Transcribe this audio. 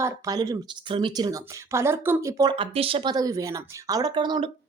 പലരും ശ്രമിച്ചിരുന്നു. പലർക്കും ഇപ്പോൾ അധ്യക്ഷ പദവി വേണം. അവിടെ കിടന്നുകൊണ്ട്.